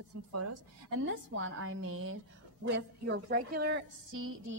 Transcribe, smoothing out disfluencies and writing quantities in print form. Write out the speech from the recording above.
Some photos. And this one I made with your regular CD.